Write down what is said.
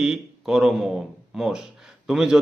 করো মোষ। তুমি।